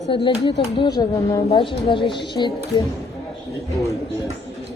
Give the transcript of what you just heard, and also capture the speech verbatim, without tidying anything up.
Це для діток дуже воно, бачиш, навіть щітки. І пульт є.